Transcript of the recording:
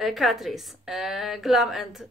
Catrice Glam and